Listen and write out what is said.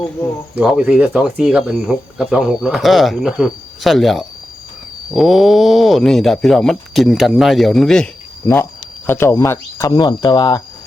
เดี๋ยวเขาไปซื้อ24กับอัน6กับ26เนาะ เออ 60เนาะ สั้นแล้ว โอ้ นี่ดะพี่น้องมันกินกันน้อยเดียวนึงดิเนาะเขาเจ้ามักคำนวณแต่ว่า